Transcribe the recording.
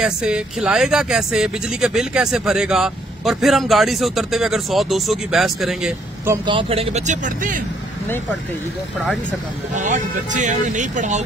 कैसे खिलाएगा, कैसे बिजली के बिल कैसे भरेगा? और फिर हम गाड़ी से उतरते हुए अगर 100-200 की बहस करेंगे तो हम कहाँ खड़ेंगे? बच्चे पढ़ते हैं? नहीं पढ़ते जी, पढ़ा नहीं सका मैं। 8 बच्चे हैं, उन्हें नहीं पढ़ाओ।